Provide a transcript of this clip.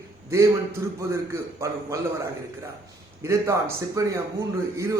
தேவன் திருப்பதற்கு வல்லவராக இருக்கிறார். இதைத்தான் செப்பனியா 3:20.